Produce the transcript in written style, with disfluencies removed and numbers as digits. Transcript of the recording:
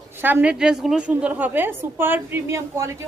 সামনের ড্রেসগুলো সুন্দর হবে, super premium quality.